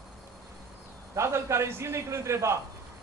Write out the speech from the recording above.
Tatăl care zilnic îl întreba.